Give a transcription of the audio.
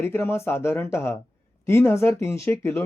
परिक्रमा साधारणतः 3300 किलो.